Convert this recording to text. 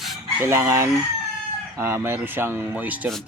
Kailangan mayroon siyang moisture.